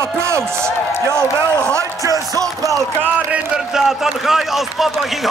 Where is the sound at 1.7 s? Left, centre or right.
Right.